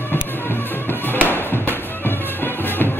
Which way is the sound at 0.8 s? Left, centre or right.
Left.